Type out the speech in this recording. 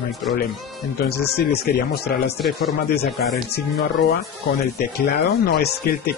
No hay problema. Entonces les quería mostrar las tres formas de sacar el signo arroba con el teclado. No es que el